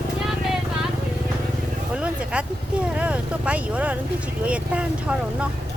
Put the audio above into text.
Ua luaj ntxim qab tiag tiag lawm, tuaj pab yuav lawm, leej twg tsis yuav es tag nrho zaum no.